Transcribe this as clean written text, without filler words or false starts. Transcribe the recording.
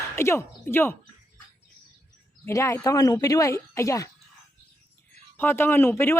อโยโย ไม่ได้ต้องเอาหนูไปด้วยอายะ พ่อต้องเอาหนูไปด้วย